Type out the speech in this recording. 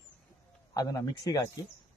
ಅದನ್ನು ಮಿಕ್ಸಿಗೆ ಹಾಕಿ.